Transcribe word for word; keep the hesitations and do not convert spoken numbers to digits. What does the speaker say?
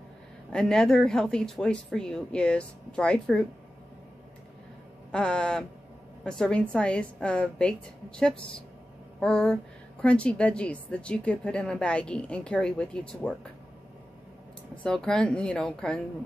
Another healthy choice for you is dried fruit, uh, a serving size of baked chips, or crunchy veggies that you could put in a baggie and carry with you to work. So, crunch, you know, crunch,